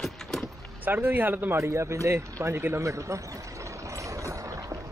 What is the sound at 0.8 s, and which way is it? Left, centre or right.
Speech, right.